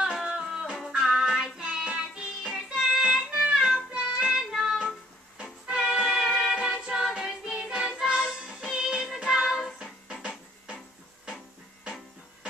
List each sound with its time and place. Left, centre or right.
0.0 s music: centre
1.6 s music: right
3.5 s music: centre
3.9 s child singing: centre
4.4 s music: centre
5.4 s music: centre